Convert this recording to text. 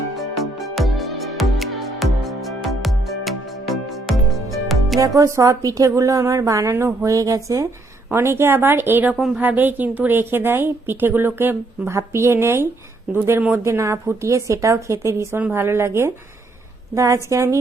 দেখো সব পিঠেগুলো আমার বানানো হয়ে গেছে। অনেকে আবার এইরকমভাবেই কিন্তু রেখে দেয়, পিঠেগুলোকে ভাপিয়ে নেয় দুধের মধ্যে না ফুটিয়ে, সেটাও খেতে ভীষণ ভালো লাগে। তা আজকে আমি